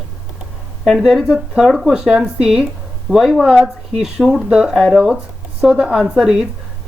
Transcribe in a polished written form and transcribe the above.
And there is a third question. See, why was he shoot the arrows? So the answer is,